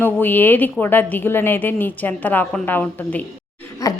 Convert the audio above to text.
నువ్వు ఏది కూడా దిగులనేదే నీ చెంత రాకుండా ఉంటుంది.